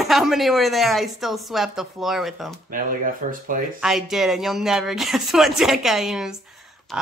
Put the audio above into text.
How many were there? I still swept the floor with them. Natalie got first place. I did, and you'll never guess what deck I used.